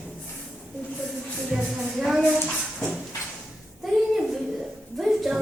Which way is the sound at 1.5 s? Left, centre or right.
Centre.